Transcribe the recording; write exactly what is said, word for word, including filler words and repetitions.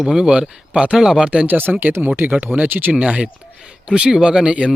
पार्श्वभूमीवर पात्र लाभार्थ्यांच्या संख्येत मोठी घट होण्याची चिन्हे आहेत. कृषी विभागाने.